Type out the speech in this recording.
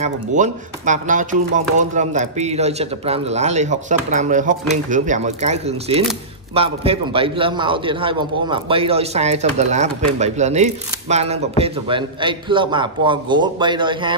59បាទផ្ដល់ជូនបងប្អូនត្រឹមតែ275ដុល្លារលេខ60 560មានគ្រឿង590គ្រឿងស៊ីនបាទប្រភេទ8 Plus មកទៀតហើយបងប្អូនបាទ340ដុល្លារប្រភេទ8 Plus នេះបាទនិងប្រភេទ7 8 Plus បាទពណ៌ Gold 350។